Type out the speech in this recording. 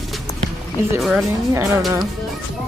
Is it running? I don't know.